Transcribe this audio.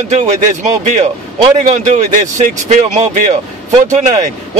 Do with this mobile? What are you gonna do with this six-wheel mobile? 429.